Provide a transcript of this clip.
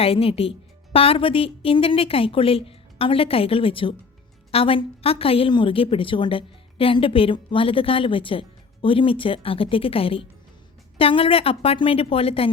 കൈനീട്ടി. പാർവതി ഇന്ദ്രന്റെ കൈക്കുള്ളിൽ അവളുടെ കൈകൾ വെച്ചു. അവൻ ആ കയ്യിൽ മുറുകെ പിടിച്ചുകൊണ്ട് രണ്ടുപേരും വലതുകാല് വെച്ച് ഒരുമിച്ച് അകത്തേക്ക് കയറി. തങ്ങളുടെ അപ്പാർട്ട്മെൻറ്റ് പോലെ തന്നെ.